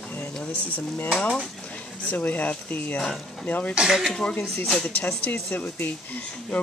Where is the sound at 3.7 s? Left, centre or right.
Centre.